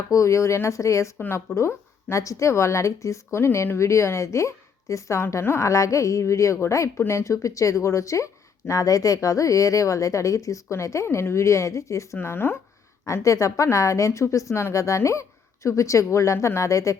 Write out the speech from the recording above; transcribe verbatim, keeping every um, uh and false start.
నాకు ఎవరైనా సరే వేసుకున్నప్పుడు నచ్చితే వాళ్ళని అడిగి తీసుకొని నేను వీడియో అనేది తీస్తూ ఉంటాను. అలాగే ఈ వీడియో కూడా ఇప్పుడు నేను చూపించేది కూడా వచ్చి నాదైతే కాదు, వేరే వాళ్ళదైతే అడిగి తీసుకొని అయితే నేను వీడియో అనేది తీస్తున్నాను. అంతే తప్ప నా నేను చూపిస్తున్నాను కదా అని చూపించే గోల్డ్ అంతా నాదైతే.